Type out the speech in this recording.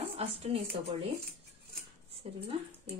ಅಷ್ಟು ನೀವು ತಗೊಳ್ಳಿ, ಸರಿನಾ? ಈಗ.